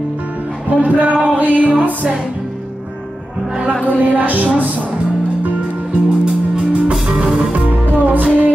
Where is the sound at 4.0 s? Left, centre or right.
Right.